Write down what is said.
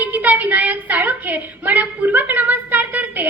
निकिता विनायक साळोखे मनपूर्वक नमस्कार करते.